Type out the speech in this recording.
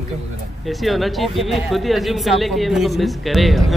ऐसी होना चाहिए, बीवी खुद ही अज्यूम कर ले कि ये मेरे को मिस करेगा।